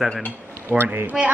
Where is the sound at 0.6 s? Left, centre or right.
Right.